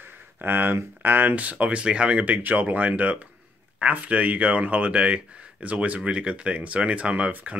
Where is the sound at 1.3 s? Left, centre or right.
Right.